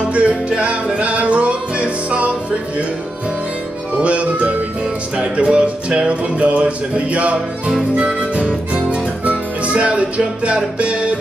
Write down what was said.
Hunkered down and I wrote this song for you. Well, the very next night there was a terrible noise in the yard, and Sally jumped out of bed.